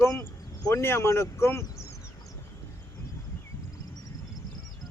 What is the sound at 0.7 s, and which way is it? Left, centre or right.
Speech, left.